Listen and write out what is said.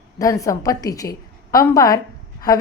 धनसंपत्तीचे अंबार.